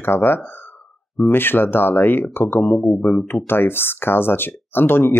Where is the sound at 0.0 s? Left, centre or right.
Left.